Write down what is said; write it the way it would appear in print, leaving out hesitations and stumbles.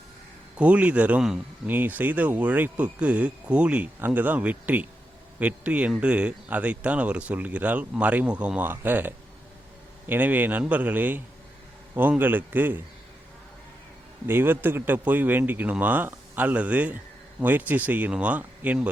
கூலி தரும். நீ செய்த உழைப்புக்கு கூலி, அங்குதான் வெற்றி. வெற்றி என்று அதைத்தான் அவர் சொல்கிறார் மறைமுகமாக. எனவே நண்பர்களே, உங்களுக்கு தெய்வத்துக்கிட்ட போய் வேண்டிக்கணுமா அல்லது முயற்சி செய்யணுமா என்பது.